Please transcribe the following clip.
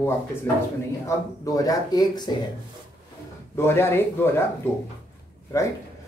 वो आपके सिलेबस में नहीं है। अब 2001 से है, 2001 2002, राइट।